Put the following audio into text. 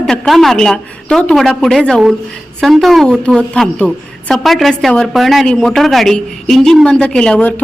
धक्का मारला, तो थोडा पुढे जाऊन संथ होत होत थांबतो. सपाट रस्त्यावर पळणारी मोटरगाडी इंजिन बंद केल्यावर.